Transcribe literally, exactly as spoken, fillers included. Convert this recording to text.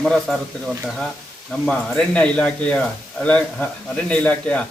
ಸಮರ ಸಾರುತ್ತಿರುವಂತಹ ನಮ್ಮ ಅರಣ್ಯ ಇಲಾಖೆಯ ಅಳ- ಅರಣ್ಯ ಇಲಾಖೆಯ.